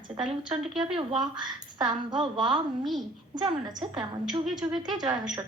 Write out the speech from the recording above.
তাহলে উচ্চারণটা কি হবে? ওয়া সম্ভবামি, যেমন আছে তেমন। যুগে যুগেতে জয় হর্ষ।